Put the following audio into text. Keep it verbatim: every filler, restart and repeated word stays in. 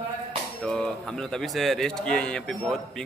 तो हम लोग तभी से रेस्ट किए हैं यहाँ पे बहुत।